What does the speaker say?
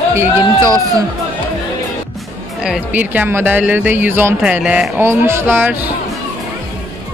Bilginiz olsun. Evet, Birken modelleri de 110 TL olmuşlar.